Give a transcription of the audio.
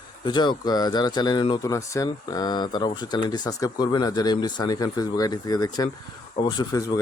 তো যাই হোক, যারা চ্যানেলে নতুন আসছেন তারা অবশ্যই চ্যানেলটি সাবস্ক্রাইব করবেন, আর যারা এমডি সানি খান ফেসবুক আইডি থেকে দেখছেন অবশ্যই ফেসবুক।